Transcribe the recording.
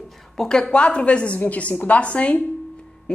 Porque 4 vezes 25 dá 100.